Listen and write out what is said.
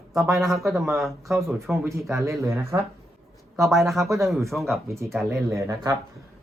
ต่อไปนะครับก็จะมาเข้าสู่ช่วงวิธีการเล่นเลยนะครับ ต่อไปนะครับก็จะอยู่ช่วงกับวิธีการเล่นเลยนะครับ